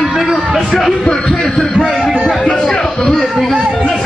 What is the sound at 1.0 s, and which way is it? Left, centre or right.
Speech, centre.